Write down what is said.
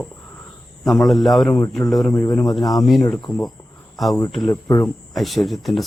നമ്മളെല്ലാവരും വീട്ടിലുള്ളവർ മുഴുവനും അതിന് ആമീൻ എടുക്കുമ്പോൾ ആ വീട്ടിൽ എപ്പോഴും ഐശ്വര്യത്തിന്റെ.